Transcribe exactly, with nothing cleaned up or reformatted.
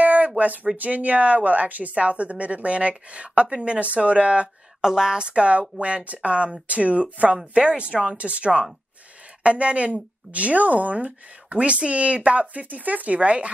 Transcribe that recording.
West Virginia, well, actually south of the mid-Atlantic, up in Minnesota, Alaska went um, to from very strong to strong. And then in June, we see about fifty fifty, right?